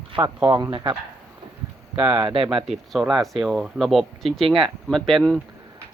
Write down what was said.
ฟากพองนะครับ ก็ได้มาติดโซลาร์เซลล์ระบบจริงๆอ่ะมันเป็น